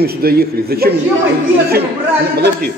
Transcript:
Мы сюда ехали? Зачем? Зачем мы ехали? Брали? Подожди.